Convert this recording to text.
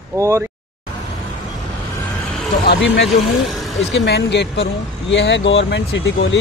और तो अभी मैं जो हूँ इसके मेन गेट पर हूँ। ये है government city college.